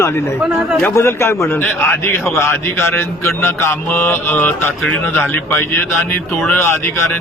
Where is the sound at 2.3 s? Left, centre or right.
Left.